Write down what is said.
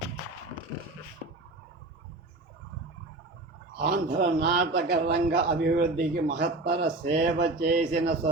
ఆంధ్ర నాటక రంగ అభివృద్ధికి మహత్తర సేవ చేసిన.